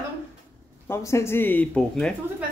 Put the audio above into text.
900 e pouco, né?